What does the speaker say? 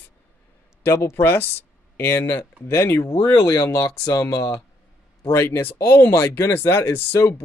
Double press, and then you really unlock some brightness. Oh my goodness, that is so